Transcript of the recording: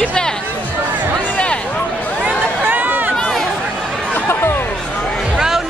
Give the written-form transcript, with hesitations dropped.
Look at that. Look at that. We're in the front. Oh. Row